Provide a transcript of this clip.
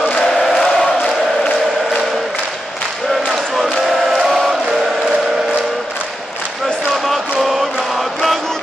Μες στα Μαντόνα.